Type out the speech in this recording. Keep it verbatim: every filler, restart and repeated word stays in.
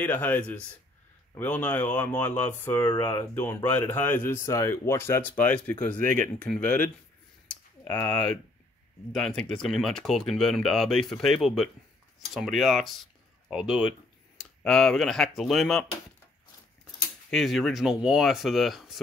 Heater hoses. We all know I, my love for uh, doing braided hoses, so watch that space because they're getting converted. Uh, don't think there's gonna be much call to convert them to R B for people, but if somebody asks, I'll do it. Uh, we're gonna hack the loom up. Here's the original wire for the for